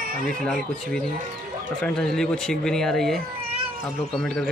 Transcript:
अभी फ़िलहाल कुछ भी नहीं। और फ्रेंड्स अंजलि को छींक भी नहीं आ रही है, आप लोग कमेंट करके।